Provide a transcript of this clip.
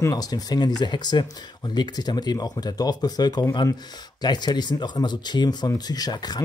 Aus den Fängen dieser Hexe und legt sich damit eben auch mit der Dorfbevölkerung an. Gleichzeitig sind auch immer so Themen von psychischer Erkrankung.